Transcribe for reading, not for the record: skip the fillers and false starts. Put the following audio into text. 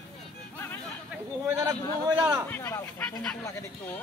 সোমাই যা না, সোমাই যা না। লাগে দেখতো।